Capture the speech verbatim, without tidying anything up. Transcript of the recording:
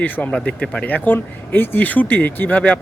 Issue আমরা দেখতে পারি। এখন এই ইস্যুটি কিভাবে।